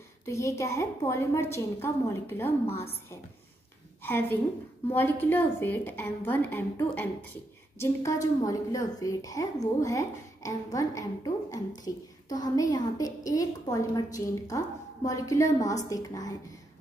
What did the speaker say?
तो ये क्या है, पॉलीमर चेन का मॉलिक्यूलर मास है। Having molecular weight M1 M2 M3, जिनका जो मॉलिक्यूलर वेट है वो है M1 M2 M3। तो हमें यहाँ पे एक पॉलीमर चेन का मॉलिक्यूलर मास देखना है।